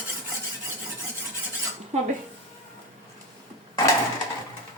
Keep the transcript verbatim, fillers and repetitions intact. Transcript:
হবে।